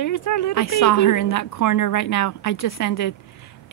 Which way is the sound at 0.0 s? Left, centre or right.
Left.